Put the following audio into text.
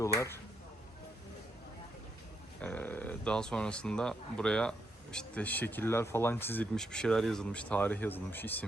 Daha sonrasında buraya işte şekiller falan çizilmiş, bir şeyler yazılmış, tarih yazılmış, isim.